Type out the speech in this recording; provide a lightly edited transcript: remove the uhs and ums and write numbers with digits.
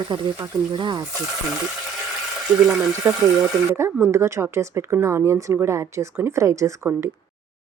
కరివేపాకుని కూడా యాడ్ చేసుకోండి. ఇవి ఇలా మంచిగా ఫ్రై అవుతుండగా ముందుగా చాప్ చేసి పెట్టుకున్న ఆనియన్స్ని కూడా యాడ్ చేసుకొని ఫ్రై చేసుకోండి.